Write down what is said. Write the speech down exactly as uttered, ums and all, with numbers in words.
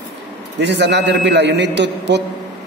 This is another bill. You need to put.